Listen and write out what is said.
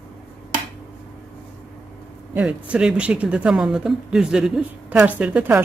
Evet, sırayı bu şekilde tamamladım. Düzleri düz, tersleri de ters.